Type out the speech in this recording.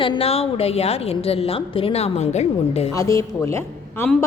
நன்னாவுடையார் என்றெல்லாம் திருநாமங்கள் உண்டு. அதே போல.